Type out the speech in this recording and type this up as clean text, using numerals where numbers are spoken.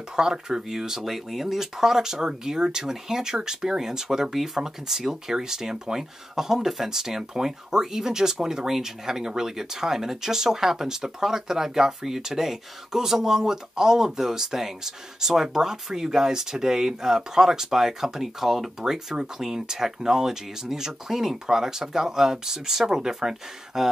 Product reviews lately, and these products are geared to enhance your experience, whether it be from a concealed carry standpoint, a home defense standpoint, or even just going to the range and having a really good time. And it just so happens the product that I've got for you today goes along with all of those things. So I've brought for you guys today products by a company called Breakthrough Clean Technologies, and these are cleaning products. I've got several different